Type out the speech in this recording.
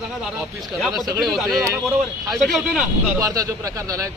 Office करताना सगळे होते. बरोबर, सगळे होते ना. दुपारचा जो प्रकार झालाय.